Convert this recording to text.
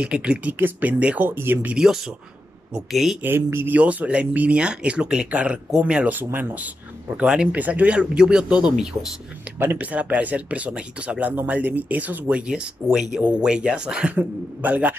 El que critique es pendejo y envidioso, ¿ok? Envidioso. La envidia es lo que le carcome a los humanos. Porque van a empezar, yo veo todo, mijos. Van a empezar a aparecer personajitos hablando mal de mí. Esos güeyes, o huellas, valga.